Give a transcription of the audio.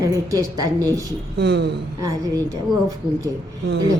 పెట్టేస్తా అన్నేసి. అది ఏంటో ఓపుకుంటే.